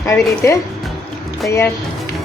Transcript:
આવી રીતે તૈયાર.